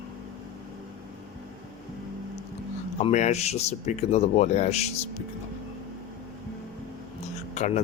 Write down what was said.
അമ്മയെ ആശ്വസിപ്പിക്കുന്നത് പോലെ ആശ്വസിപ്പിക്കുന്നു. കണ്ണ്.